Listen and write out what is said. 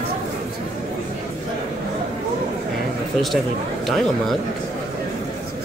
And the first ever Dynomug.